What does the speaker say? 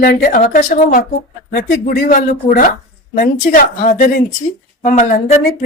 ఇలాంటి అవకాశము మాకు ప్రతి గుడి వాళ్ళు కూడా మంచిగా ఆదరించి మమ్మల్ని అందరినీ.